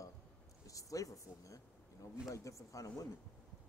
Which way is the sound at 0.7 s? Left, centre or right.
Left.